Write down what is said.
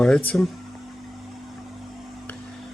Мається.